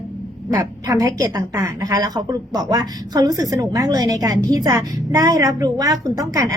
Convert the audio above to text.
แบบทำแพ็กเกจต่างๆนะคะ แล้วเขาก็บอกว่าเขารู้สึกสนุกมากเลยในการที่จะได้รับรู้ว่าคุณต้องการ